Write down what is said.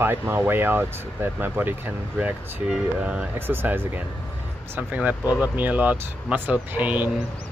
Fight my way out that my body can react to exercise again. Something that bothered me a lot, muscle pain.